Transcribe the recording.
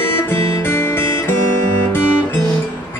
(no speech)